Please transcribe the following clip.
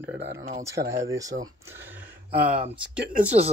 I don't know. It's kind of heavy, so it's just